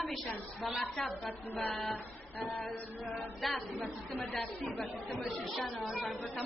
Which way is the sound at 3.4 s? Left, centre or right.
Centre.